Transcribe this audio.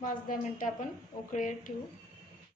5-10 मिनटं आपण उकळी ठेवू.